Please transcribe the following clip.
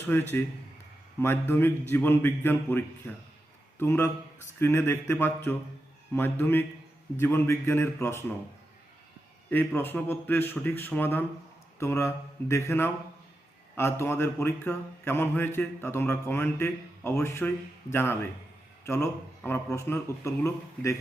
হয়েছে মাধ্যমিক জীবন বিজ্ঞান পরীক্ষা। তোমরা স্ক্রিনে দেখতে পাচ্ছ মাধ্যমিক জীবন বিজ্ঞানের প্রশ্ন। এই প্রশ্নপত্রের সঠিক সমাধান তোমরা দেখে নাও, আর তোমাদের পরীক্ষা কেমন হয়েছে তা তোমরা কমেন্টে অবশ্যই জানাবে। চলো আমরা প্রশ্নের উত্তরগুলো দেখে।